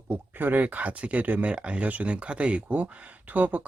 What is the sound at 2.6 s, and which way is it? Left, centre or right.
Speech, right.